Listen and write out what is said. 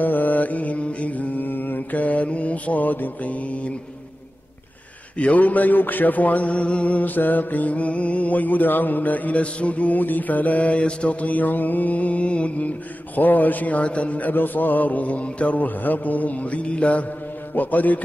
إن كانوا صادقين. يوم يكشف عن ساق ويدعون إلى السجود فلا يستطيعون. خاشعة أبصارهم ترهقهم ذلة وقد.